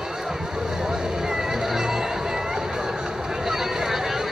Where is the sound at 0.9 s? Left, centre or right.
Centre.